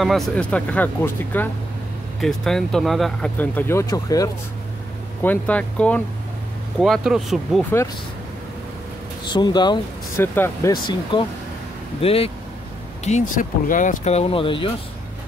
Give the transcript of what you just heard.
Nada más esta caja acústica que está entonada a 38 Hz cuenta con 4 subwoofers Sundown ZB5 de 15 pulgadas cada uno de ellos.